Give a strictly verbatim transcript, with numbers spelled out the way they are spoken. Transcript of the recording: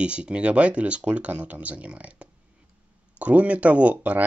десять мегабайт или сколько оно там занимает. Кроме того,